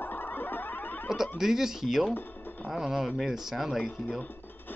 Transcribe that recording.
What the? Did he just heal? I don't know, it made it sound like a heal.